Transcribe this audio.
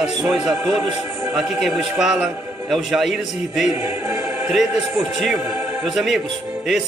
Saudações a todos, aqui quem vos fala é o Jaires Ribeiro, Trader Esportivo. Meus amigos, esse